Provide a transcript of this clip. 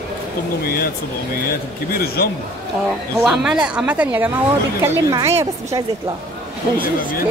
800 700 الكبير الجامبو. هو عمال عامة يا جماعة هو بيتكلم معايا بس مش عايز يطلع. كل ما.